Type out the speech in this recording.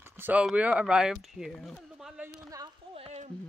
So we arrived here. Lumalayo na ako eh.